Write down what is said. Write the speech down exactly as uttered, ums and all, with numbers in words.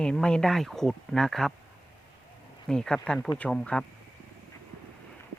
ไม่ได้ขุดนะครับ นี่ครับท่านผู้ชมครับ